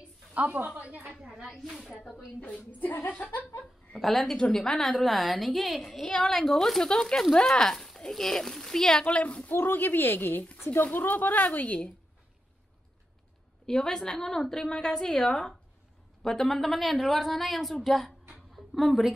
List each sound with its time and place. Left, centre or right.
0.3 s a sound: right
0.7 s a woman's voice: right
1.5 s a woman's voice: centre
2.8 s a woman's voice: left
4.0 s a woman's voice: centre
4.4 s a woman's voice: centre
4.7 s a woman's voice: centre
6.0 s a woman's voice: centre
6.4 s a woman's voice: centre
9.0 s a woman's voice: left
9.5 s a woman's voice: left
13.7 s a woman's voice: centre
18.5 s a sound: centre